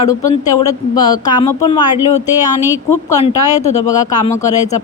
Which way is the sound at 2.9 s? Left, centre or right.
Centre.